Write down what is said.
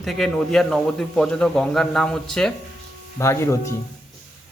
থেকে নদিয়ার নবদ্বীপ পর্যন্ত গঙ্গার নাম হচ্ছে ভাগীরথী।